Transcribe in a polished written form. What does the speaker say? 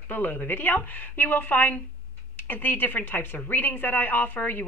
Below the video, you will find the different types of readings that I offer. You